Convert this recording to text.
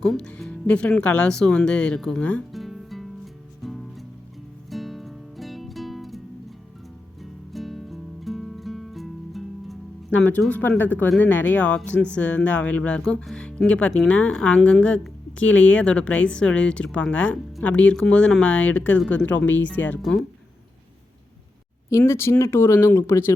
Different கலர்ஸும் வந்து இருக்குங்க. நம்ம சூஸ் பண்ணுறதுக்கு வந்து நிறைய ஆப்ஷன்ஸ் வந்து அவைலபிளாக இருக்கும். இங்கே பார்த்தீங்கன்னா அங்கங்கே கீழேயே அதோடய ப்ரைஸ் எழுதி வச்சுருப்பாங்க. அப்படி இருக்கும்போது நம்ம எடுக்கிறதுக்கு வந்து ரொம்ப ஈஸியாக இருக்கும். இந்த சின்ன டூர் வந்து உங்களுக்கு பிடிச்சிருக்கும்.